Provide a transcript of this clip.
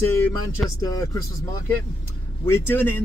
To Manchester Christmas Market. We're doing it in